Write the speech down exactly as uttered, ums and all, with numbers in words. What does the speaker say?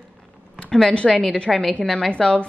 Eventually I need to try making them myself.